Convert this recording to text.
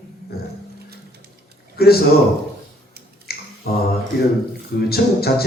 예. 그래서 이런 그 천국 자체.